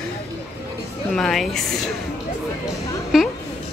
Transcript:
Mas.